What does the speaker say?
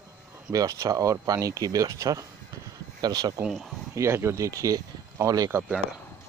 व्यवस्था और पानी की व्यवस्था कर सकूं। यह जो देखिए आंवले का पेड़।